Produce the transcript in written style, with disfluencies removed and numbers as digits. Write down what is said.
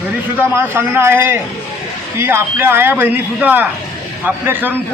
तरीसुद्धा मला सांगणं आहे की आपल्या आया बहिणीसुद्धा आपले तरुण.